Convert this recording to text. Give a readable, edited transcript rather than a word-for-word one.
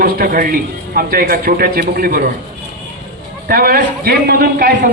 गोष्ट घडली आमच्या एका छोट्या चिमुकली बरोबर. त्यावेळेस गेममधून काय?